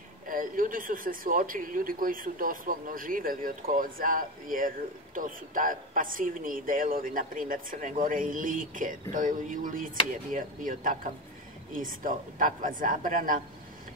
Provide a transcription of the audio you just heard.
Ljudi su se suočili, ljudi koji su doslovno živeli od koza, jer to su ta pasivniji delovi, na primjer Crne Gore i Like, to je i u Lici je bio takav isto, takva zabrana.